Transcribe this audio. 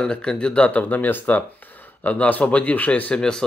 Кандидатов на место, на освободившееся место.